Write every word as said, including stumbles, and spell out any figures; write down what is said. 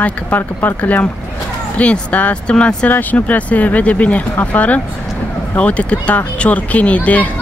Hai că parcă, parcă le-am prins, dar suntem la înserat și nu prea se vede bine afară. Ia uite câta ciorchinii de.